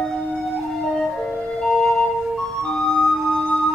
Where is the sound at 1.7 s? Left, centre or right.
Centre.